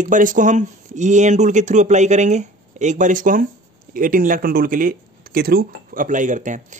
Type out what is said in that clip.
एक बार इसको हम EAN rule के थ्रू अप्लाई करेंगे, एक बार इसको हम 18 इलेक्ट्रॉन रूल के थ्रू अप्लाई करते हैं।